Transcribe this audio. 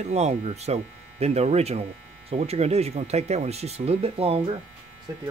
Longer so than the original. So what you're going to do is you're going to take that one, it's just a little bit longer. Set the